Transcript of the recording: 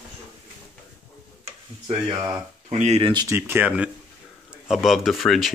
It's a 28-inch deep cabinet above the fridge.